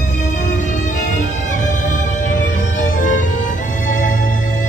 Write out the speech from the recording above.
(no speech)